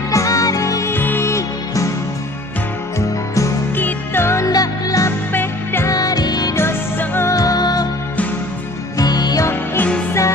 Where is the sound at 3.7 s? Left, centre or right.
Left.